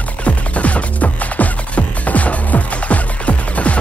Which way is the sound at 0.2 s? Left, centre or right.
Left.